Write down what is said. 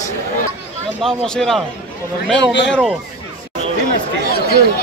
Ya andamos, mira, con el mero mero.